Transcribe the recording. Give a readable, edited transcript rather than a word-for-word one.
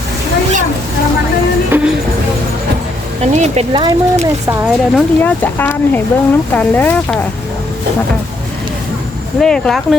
อันนี้เป็นลายมือแม่สายเดี๋ยวนนทิยาจะอ่านให้เบิ่งน้ำกันเด้อค่ะ นะคะ เลขหลัก